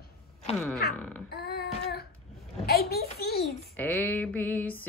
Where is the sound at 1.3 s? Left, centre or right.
Left.